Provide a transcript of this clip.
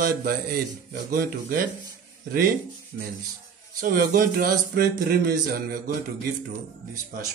By 8, we are going to get 3 mils. So we are going to aspirate 3 mils and we are going to give to this person.